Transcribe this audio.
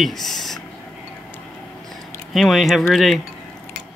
Peace. Anyway, have a great day.